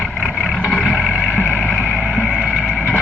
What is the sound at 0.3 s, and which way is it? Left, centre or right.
Vehicle, centre.